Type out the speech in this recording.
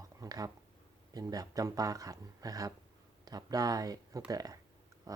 นะครับ เป็นแบบจำปาขันนะครับ จับได้ตั้งแต่